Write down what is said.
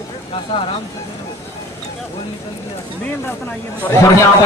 और यहाँ।